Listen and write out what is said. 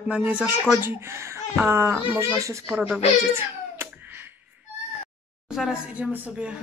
Nie zaszkodzi, a można się sporo dowiedzieć. Zaraz idziemy sobie.